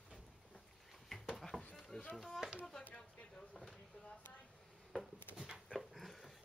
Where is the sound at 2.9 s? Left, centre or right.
Left.